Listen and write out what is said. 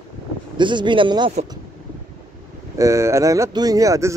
This is being a munafiq. And I'm not doing here. This